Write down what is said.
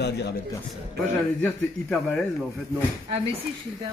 À dire à belle personne. Moi j'allais dire t'es hyper balèze, mais en fait non. Ah mais si, je suis hyper.